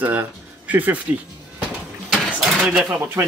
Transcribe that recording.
350. So I'm going there for about 20.